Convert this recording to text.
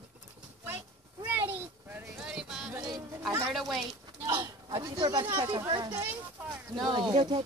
Wait. Ready. Ready. Ready, Mom. Ready. I heard a wait. No. I think we're about to catch on fire. No.